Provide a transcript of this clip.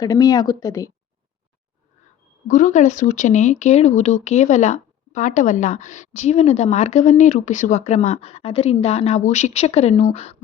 ಕಡಿಮೆಯಾಗುತ್ತದೆ. ಗುರುಗಳ ಸೂಚನೆ ಕೇಳುವುದು ಕೇವಲ ಪಾಠವಲ್ಲ, ಜೀವನದ ಮಾರ್ಗವನ್ನೇ ರೂಪಿಸುವ ಕ್ರಮ. ಅದರಿಂದ ನಾವು ಶಿಕ್ಷಕರನ್ನು.